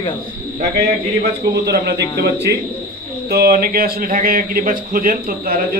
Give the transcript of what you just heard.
ঢাকাইয়া গিরিবাজ কবুতর আমরা দেখতে পাচ্ছি। তো অনেকে আসলে ঢাকাইয়া গিরিবাজ খোঁজেন, তো তারা।